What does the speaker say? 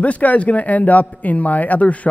This guy's going to end up in my other shop.